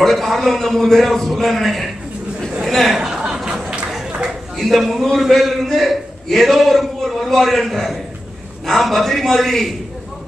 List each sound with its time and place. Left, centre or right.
0.0 s a man's voice: centre
3.0 s a sound: centre
4.6 s a man's voice: centre